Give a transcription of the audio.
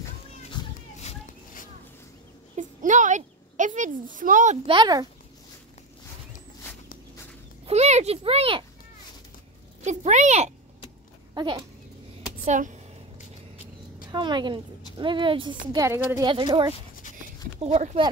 If it's small, it's better. Come here, just bring it. Just bring it. Okay, so how am I gonna do? Maybe I just gotta go to the other door. It'll work better.